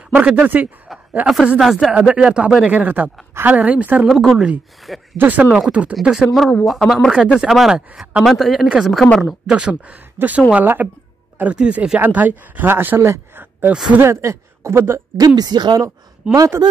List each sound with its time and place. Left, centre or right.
0.1 s speech: centre
1.9 s speech: centre
4.1 s speech: centre
5.1 s speech: right
5.9 s speech: centre; by 15.0 s right
15.1 s speech: right
16.3 s speech: right